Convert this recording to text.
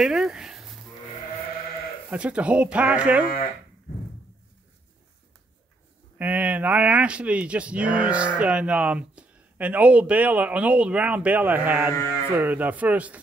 Later, I took the whole pack out, and I actually just used an old bale, an old round bale I had for the first.